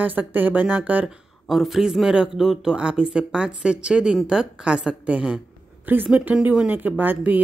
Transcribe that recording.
सकते हैं बनाकर और फ्रीज में रख दो तो आप इसे 5 से 6 दिन तक खा सकते हैं। फ्रीज में ठंडी होने के बाद भी।